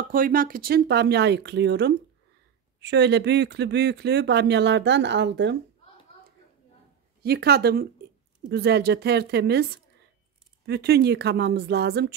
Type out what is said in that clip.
Koymak için bamya ayıklıyorum. Şöyle büyüklü büyüklü bamyalardan aldım. Yıkadım güzelce tertemiz. Bütün yıkamamız lazım.